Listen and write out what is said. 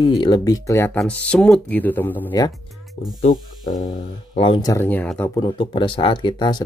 Lebih kelihatan smooth gitu teman-teman ya untuk launchernya, ataupun untuk pada saat kita